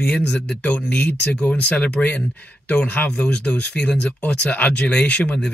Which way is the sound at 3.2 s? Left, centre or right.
Left.